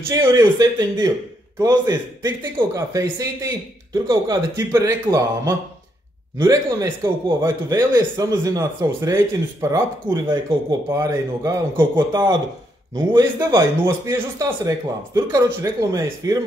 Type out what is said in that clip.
Čiu 72. Klausies, tikko kā Faceitī, tur kaut kāda ķipa reklāma. Nu, reklamēs kaut ko, vai tu vēlies samazināt savus rēķinus par apkuri vai kaut ko pārēju no gala un kaut ko tādu. Nu, es davai nospiežu uz tās reklāmas. Tur, karoči, reklamējas firma.